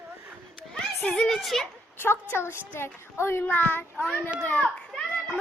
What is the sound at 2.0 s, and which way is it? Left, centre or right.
A woman's voice, left.